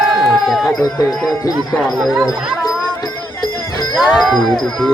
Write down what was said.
จะเข้าไปเตะแค่ที่ก่อนเลยครับ ที